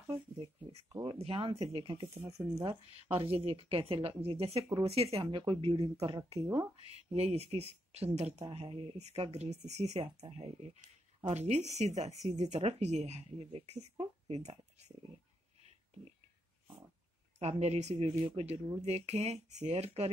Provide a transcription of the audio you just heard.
देखो इसको ध्यान से देखें कितना सुंदर। और ये देख कैसे ये जैसे क्रोशिया से हमने कोई बीडिंग कर रखी हो, यही इसकी सुंदरता है। ये इसका ग्रेस इसी से आता है ये। और ये सीधा सीधी तरफ ये है, ये देखिए इसको सीधा इधर से ये। आप मेरी इस वीडियो को जरूर देखें, शेयर करें।